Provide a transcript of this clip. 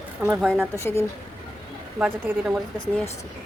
আমার হয় না। তো সেদিন বাজার থেকে দুইটা মরিচ গাছ নিয়ে আসছি।